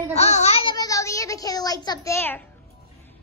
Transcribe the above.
Oh, I never know the indicator lights up there.